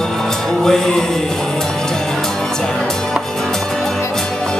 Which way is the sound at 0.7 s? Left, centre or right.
Centre.